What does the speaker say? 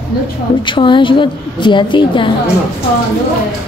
Lúc cho chỉ có tiền tí cha.